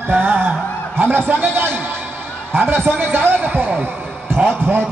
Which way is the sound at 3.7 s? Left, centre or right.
Right.